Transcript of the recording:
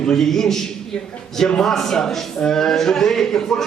Ну є інші. Є маса людей, які хочуть.